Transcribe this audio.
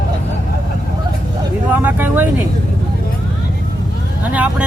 બીજું આમાં કઈ હોય નહીં. અને આપણે.